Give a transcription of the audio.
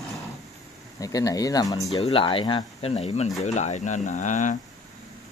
Thì cái nỉ là mình giữ lại ha, cái nỉ mình giữ lại nên là.